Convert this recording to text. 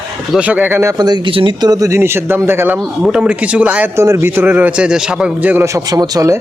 তো দর্শক, এখানে আপনাদের কিছু নিত্য নতুন জিনিসের দাম দেখালাম। মোটামুটি কিছুগুলো আয়তনের ভিতরে রয়েছে, যে স্বাভাবিক যেগুলো সবসময় চলে।